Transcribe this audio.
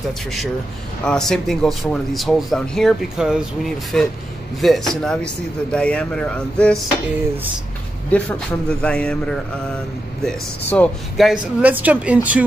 That's for sure. Same thing goes for one of these holes down here, because we need to fit this. And obviously the diameter on this is different from the diameter on this. So guys, let's jump into